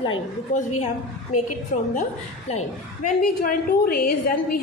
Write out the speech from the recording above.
Line, because we have make it from the line. When we join two rays, then we